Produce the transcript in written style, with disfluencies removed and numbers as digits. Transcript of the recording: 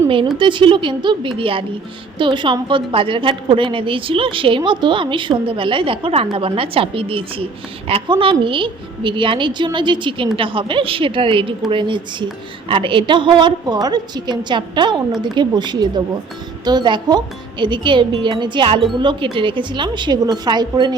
মেনুতে ছিল কিন্তু বিরিয়ানি। তো সম্পদ বাজারঘাট করে এনে দিয়েছিল, সেই মতো আমি সন্ধেবেলায় দেখো রান্নাবান্না চাপিয়ে দিয়েছি। এখন আমি বিরিয়ানির জন্য যে চিকেনটা হবে সেটা রেডি করে নিচ্ছি। আর এটা হওয়ার পর চিকেন চাপটা অন্যদিকে বসিয়ে দেবো। তো দেখো এদিকে বিরিয়ানির যে আলুগুলো কেটে রেখেছিলাম সেগুলো ফ্রাই করে।